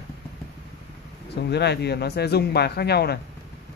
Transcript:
Xuống dưới này thì nó sẽ rung bài khác nhau này.